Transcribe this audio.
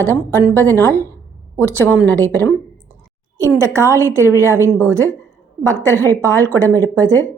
மாதம் 9 நாள் உற்சவம் நடைபெறும். இந்த காளி திருவிழாவின் போது பக்தர்கள் பால் குடம் எடுப்பது.